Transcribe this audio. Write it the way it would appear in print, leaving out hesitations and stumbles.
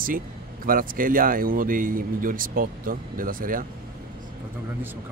Kvaratskhelia è uno dei migliori spot della Serie A. Ha fatto un grandissimo.